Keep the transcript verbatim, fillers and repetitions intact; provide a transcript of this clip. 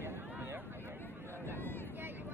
Over there? Okay. Yeah, you.